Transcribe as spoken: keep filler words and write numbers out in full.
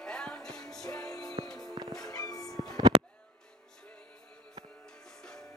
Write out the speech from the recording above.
Bound in chains, bound in chains.